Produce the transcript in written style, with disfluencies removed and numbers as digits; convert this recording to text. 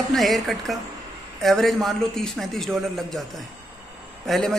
अपना hair cut का average मान लो $30-35 लग जाता है। पहले मैं